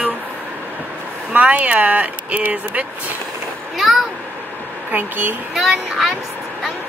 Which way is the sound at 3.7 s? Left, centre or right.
Centre.